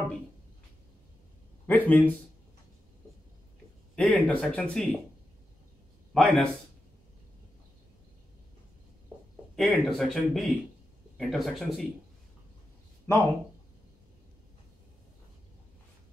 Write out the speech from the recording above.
B, which means A intersection C minus A intersection B intersection C. Now,